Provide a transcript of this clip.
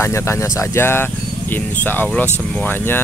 Tanya-tanya saja, insya Allah semuanya.